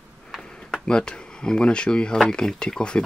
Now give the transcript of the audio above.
But I'm gonna show you how you can take off a